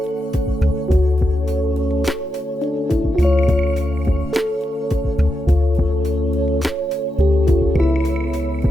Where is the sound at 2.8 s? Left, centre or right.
Centre.